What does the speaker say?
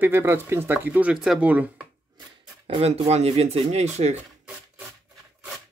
Wybrać 5 takich dużych cebul, ewentualnie więcej mniejszych.